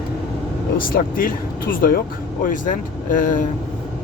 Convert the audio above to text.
Islak değil, tuz da yok. O yüzden.